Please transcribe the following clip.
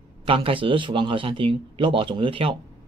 刚开始的厨房和餐厅，肉包总是跳。